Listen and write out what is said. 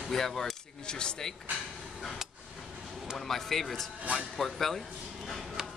We have our signature steak, one of my favorites, wine pork belly.